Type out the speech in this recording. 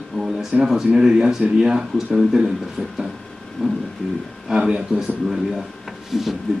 O la escena fanzinera ideal sería justamente la imperfecta, ¿no? La que abre a toda esta pluralidad de